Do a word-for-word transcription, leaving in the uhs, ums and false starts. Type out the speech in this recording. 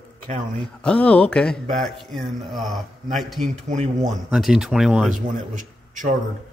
County. Oh, okay. Back in uh, nineteen twenty-one. nineteen twenty-one is when it was chartered.